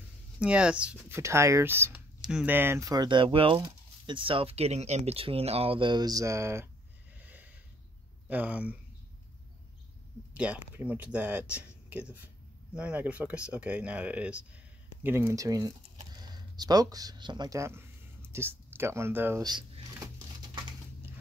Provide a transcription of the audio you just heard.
Yeah, that's for tires. And then for the wheel itself, getting in between all those, yeah, pretty much that. No, you're not gonna focus? Okay, now it is. Getting between spokes, something like that. Just got one of those.